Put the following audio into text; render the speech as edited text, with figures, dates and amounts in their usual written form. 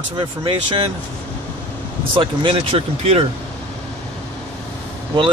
Some information. It's like a miniature computer. One